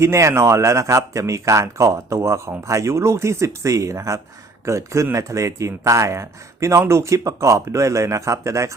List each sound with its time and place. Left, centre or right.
0.0 s speech: right